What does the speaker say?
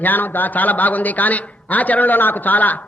ధ్యానం చాలా బాగుంది, కానీ ఆచరణలో నాకు చాలా